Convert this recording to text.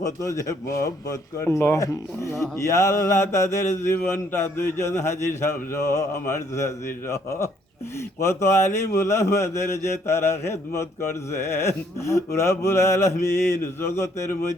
কত যে মহব্বত করছে। ইয়া আল্লাহ, তাদের জীবনটা দুইজন হাজী সাহেব সহ আমার চাচি সহ কত আলিম উলামাদের যে তারা খেদমত করছেন, রব্বুল আলামিন জগতের মধ্যে।